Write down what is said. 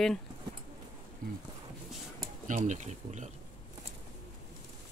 هام لك les couleurs.